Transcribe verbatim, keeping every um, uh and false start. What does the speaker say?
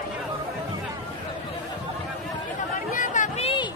Kabarnya, Papi.